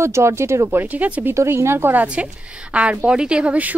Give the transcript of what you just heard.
জর্জেটের উপরে, ঠিক আছে? ভিতরে ইনার করা আছে, আর বডিতে এভাবে।